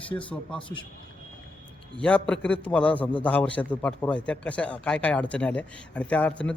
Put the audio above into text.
अतिशय सोपा असू शकतो. या प्रक्रियेत तुम्हाला समजा 10 वर्षात पाठपुरावा आहे, त्या कशा काय काय अडचणी आल्या आणि त्या अडचणीत?